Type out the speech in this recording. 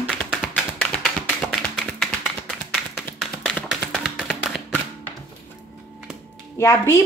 Yeah, be